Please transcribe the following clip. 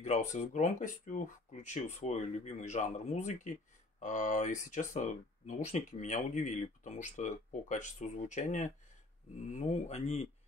Игрался с громкостью, включил свой любимый жанр музыки. Если честно, наушники меня удивили, потому что по качеству звучания, ну, они